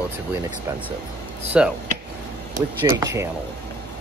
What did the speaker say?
Relatively inexpensive. So, with JChannel,